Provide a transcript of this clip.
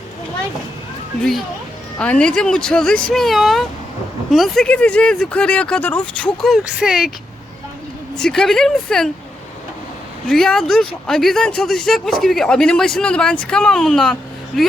Anneciğim bu çalışmıyor. Nasıl gideceğiz yukarıya kadar? Of, çok yüksek. Çıkabilir misin? Rüya dur. Ay birden çalışacakmış gibi. Ay benim başım döndü, ben çıkamam bundan. Rüya.